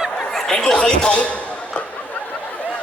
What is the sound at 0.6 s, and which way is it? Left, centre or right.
A man's voice, centre.